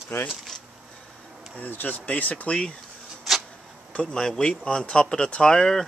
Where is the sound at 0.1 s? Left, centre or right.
Left.